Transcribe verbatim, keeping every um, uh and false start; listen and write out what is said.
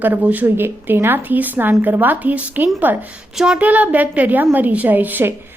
કરવો જોઈએ. તેનાથી સ્નાન કરવાથી સ્કિન પર ચોંટેલા બેક્ટેરિયા મરી જાય છે.